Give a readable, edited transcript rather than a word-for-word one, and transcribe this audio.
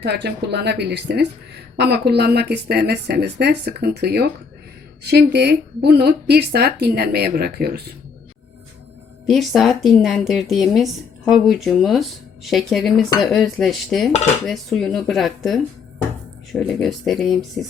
Tarçın kullanabilirsiniz. Ama kullanmak istemezseniz de sıkıntı yok. Şimdi bunu 1 saat dinlenmeye bırakıyoruz. 1 saat dinlendirdiğimiz havucumuz şekerimizle özleşti ve suyunu bıraktı. Şöyle göstereyim size.